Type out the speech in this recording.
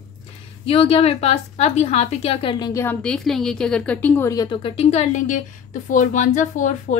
ये हो गया मेरे पास। अब यहाँ पे क्या कर लेंगे, हम देख लेंगे कि अगर कटिंग हो रही है तो कटिंग कर लेंगे। तो 4 1 ज़ा 4, 4।